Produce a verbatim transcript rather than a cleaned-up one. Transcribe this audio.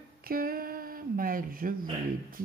Maëlle, je vous l'ai dit.